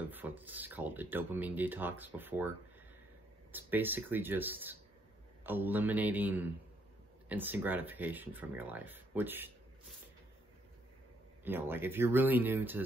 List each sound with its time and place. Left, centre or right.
0.1 s speech: centre
3.5 s speech: centre
11.4 s speech: centre